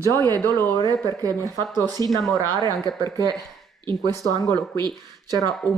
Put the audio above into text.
Gioia e dolore perché mi ha fatto sì innamorare, anche perché in questo angolo qui c'era un